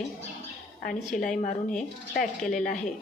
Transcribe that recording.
आणि शिलाई मारून हे पॅक केलेलं आहे.